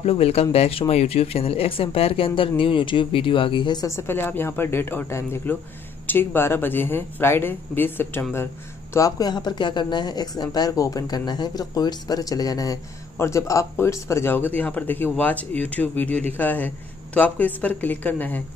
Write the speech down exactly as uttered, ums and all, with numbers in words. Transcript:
आप लोग welcome back to my YouTube channel. X Empire के अंदर new YouTube video आ गई है। सबसे पहले आप यहाँ पर डेट और टाइम देख लो, ठीक बारह बजे है, फ्राइडे बीस सितंबर। तो आपको यहाँ पर क्या करना है, एक्स एम्पायर को ओपन करना है, फिर क्विट्स पर चले जाना है। और जब आप क्विट्स पर जाओगे तो यहाँ पर देखिए watch YouTube video लिखा है, तो आपको इस पर क्लिक करना है।